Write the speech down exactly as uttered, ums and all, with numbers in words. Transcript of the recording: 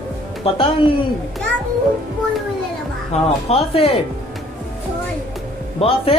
पतंग। हाँ, फ से, ब से।